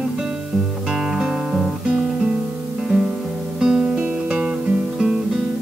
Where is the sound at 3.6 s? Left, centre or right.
Centre.